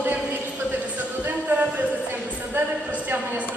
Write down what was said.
1/151-3079 про стягнення.